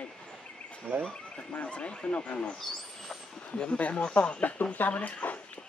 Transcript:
លើ ទឹកបានស្រីទៅនៅខាងនោះ វាមិនបែមកសោះដាក់ទ្រូចាំនេះ។